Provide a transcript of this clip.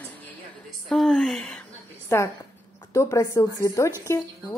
Ой. Так, кто просил цветочки?